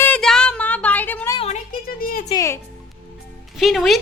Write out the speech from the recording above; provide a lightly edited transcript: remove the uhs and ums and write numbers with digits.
যা মা বাইরে মনে হয় অনেক কিছু দিয়েছে। Tiffin with.